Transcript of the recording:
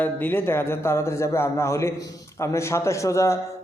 দিলে দেখা যায় তাড়াতাড়ি যাবে। আর না হলে আপনার 27 রোজা।